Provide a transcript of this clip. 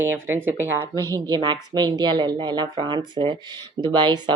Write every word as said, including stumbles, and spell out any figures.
என் friends இப்போ யாருமே இங்கே மேக்ஸிமம் இந்தியாவில் இல்லை, எல்லாம் ஃப்ரான்ஸு, துபாய்.